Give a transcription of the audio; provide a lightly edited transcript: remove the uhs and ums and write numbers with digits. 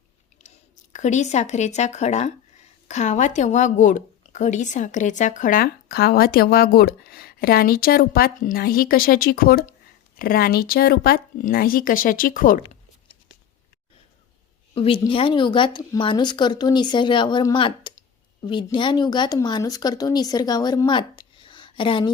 खडी साखरेचा खडा खावा तेव्हा गोड. खडी साखरेचा खडा खावा तेव्हा गोड. राणीच्या रूपात नाही कशाची खोड. राणीच्या रूपात नाही कशाची खोड. विज्ञान युगात माणूस करतो निसर्गावर मात. विज्ञान युगात माणूस करतो निसर्गावर मात. राणी.